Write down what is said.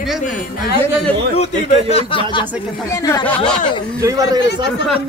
Viene, ahí viene. Es que yo ya sé que está. Yo iba a regresar.